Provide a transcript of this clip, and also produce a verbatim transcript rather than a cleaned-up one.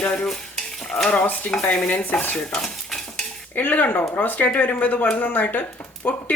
ഒരു റോസ്റ്റിംഗ് ടൈമിനനുസരിച്ച് കേട്ടോ. എള്ള് കണ്ടോ, റോസ്റ്റായിട്ട് വരുമ്പോൾ ഇതുപോലെ നന്നായിട്ട് പൊട്ടി.